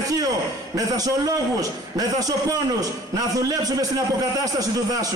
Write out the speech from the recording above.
Με δασολόγους, με δασοπόνους, να δουλέψουμε στην αποκατάσταση του δάσους.